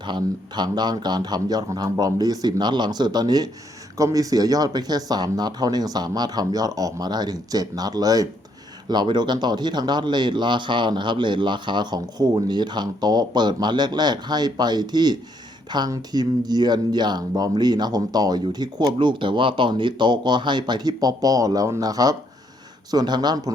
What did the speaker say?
ทางด้านการทำยอดของทางบรอมลีย์10 นัดหลังสุดตอนนี้ ก็มีเสียยอดไปแค่ 3 นัดเท่านั้นเองสามารถทำยอดออกมาได้ถึง 7 นัดเลย เราไปดูกันต่อที่ทางด้าน rate ราคานะครับ rate ราคาของคู่นี้ทางโต๊ะเปิดมาแรก ๆ ให้ไปที่ทางทีมเยือนอย่างบรอมลี่นะผมต่ออยู่ที่ควบลูก แต่ว่าตอนนี้โต๊ะก็ให้ไปที่ปอปอแล้วนะครับ ส่วนทางด้านผล